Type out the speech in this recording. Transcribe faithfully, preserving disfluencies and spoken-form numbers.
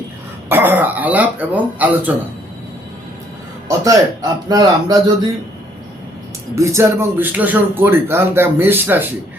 আলাপ এবং আলোচনা। অতএব আপনার আমরা যদি বিচার এবং বিশ্লেষণ করি, তাহলে দেখা মেষ রাশি।